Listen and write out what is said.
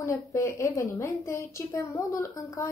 Pe evenimente, ci pe modul în care